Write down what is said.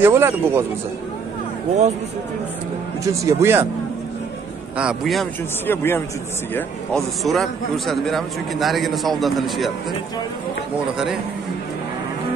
Bo'ladi bo'g'oz bo'lsa? Bo'g'oz bo'lsa uchinchisiga. Uchinchisiga bu ham. Ha, bu ham uchinchisiga, bu ham uchinchisiga. Hozir so'rab ko'rsatib beramiz, chunki narigini savdo qilishyapti. Buni qarang.